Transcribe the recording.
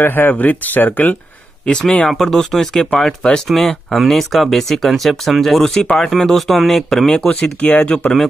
है वृत्त सर्कल। इसमें यहाँ पर दोस्तों इसके पार्ट फर्स्ट में हमने इसका बेसिक कंसेप्ट समझा और उसी पार्ट में दोस्तों हमने एक प्रमेय को सिद्ध किया है, जो प्रमेय।